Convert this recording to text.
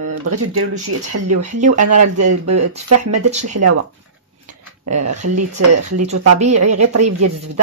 بغيتو ديروا له شي تحليو حليو، أنا راه التفاح ما درتش الحلاوة، خليته طبيعي غير طريف ديال الزبدة.